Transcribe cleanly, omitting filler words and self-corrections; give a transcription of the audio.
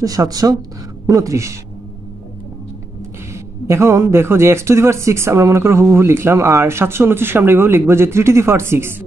729। এখন দেখো যে x to the power 6 আমরা মনে করো হুবহু লিখলাম, আর 729কে আমরা এইভাবে লিখবো যে 3 to the power 6।